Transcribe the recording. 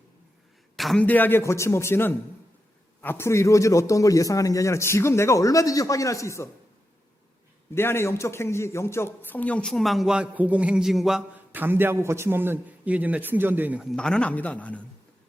담대하게 거침없이는 앞으로 이루어질 어떤 걸 예상하는 게 아니라 지금 내가 얼마든지 확인할 수 있어. 내 안에 영적 행진, 영적 성령 충만과 고공행진과 담대하고 거침없는 이게 지금 내 충전되어 있는 거야. 나는 압니다. 나는.